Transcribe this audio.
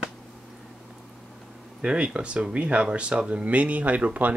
There you go. So we have ourselves a mini hydroponic